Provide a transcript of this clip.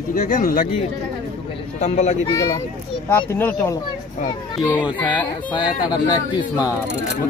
Tiga kan lagi tambah lagi tiga lah. Tinol. Yo, saya tak ada practice mah.